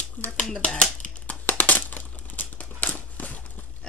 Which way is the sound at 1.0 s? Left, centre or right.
Left.